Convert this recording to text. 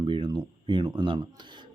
വീണു എന്നാണ്.